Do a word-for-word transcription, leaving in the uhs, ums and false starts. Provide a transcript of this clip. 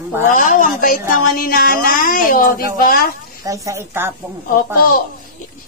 Wow, ang bait naman ni nanay. O, di ba? Kaysa itapong ko pa. Opo.